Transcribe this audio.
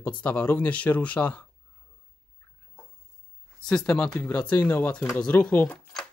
Podstawa również się rusza. System antywibracyjny o łatwym rozruchu.